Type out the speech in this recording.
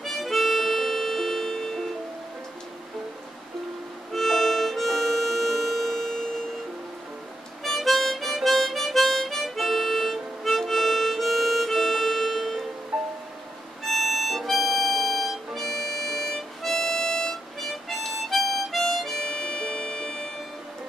(no speech)